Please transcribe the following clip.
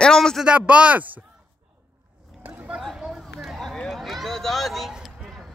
It almost did that bus. Here goes Ozzy.